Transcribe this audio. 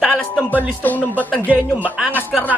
Talas ng balistong ng Batanggenyo, maangas.